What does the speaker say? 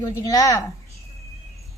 பார்த்தீங்களா?